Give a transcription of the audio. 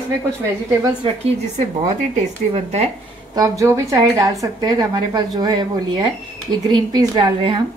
इसमें कुछ वेजिटेबल्स रखी है जिससे बहुत ही टेस्टी बनता है, तो आप जो भी चाहे डाल सकते हैं। हमारे पास जो है वो लिया है। ये ग्रीन पीस डाल रहे हैं हम।